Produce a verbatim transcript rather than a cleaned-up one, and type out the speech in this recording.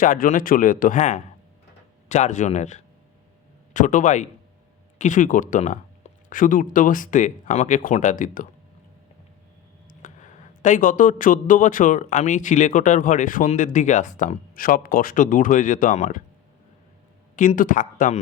চারজনের চলে যেত। হ্যাঁ, চারজনের। ছোটো ভাই কিছুই করতো না, শুধু উঠতে বসতে আমাকে খোঁটা দিত। তাই গত চোদ্দো বছর আমি এই চিলেকোঠার ঘরে সন্ধ্যের দিকে আসতাম, সব কষ্ট দূর হয়ে যেত আমার, কিন্তু থাকতাম।